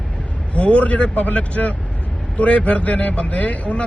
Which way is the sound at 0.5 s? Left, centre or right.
Left.